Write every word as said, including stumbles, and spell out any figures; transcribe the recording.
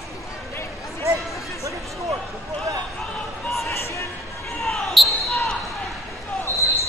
Hey, look at the score before that.